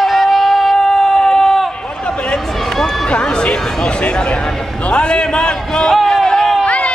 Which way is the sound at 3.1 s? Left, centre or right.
Centre.